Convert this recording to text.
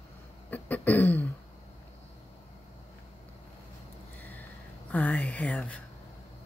I have.